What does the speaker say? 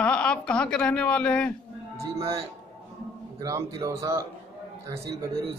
आप कहाँ के रहने वाले हैं? जी, मैं ग्राम तिलौसा, तहसील बबेरू,